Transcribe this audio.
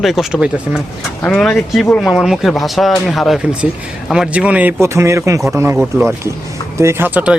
কষ্ট পাইতেছি, মানে আমি ওনাকে কি বলবো, আমার মুখের ভাষা আমি হারায় ফেলছি। আমার জীবনে এই প্রথমে এরকম ঘটনা ঘটলো আর কি। তো এই খাঁচাটা।